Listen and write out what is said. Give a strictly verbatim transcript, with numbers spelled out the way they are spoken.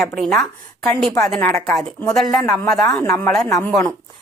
அப்படின்னா கண்டிப்பாக அது நடக்காது. முதல்ல நம்ம தான் நம்மளை நம்பணும்.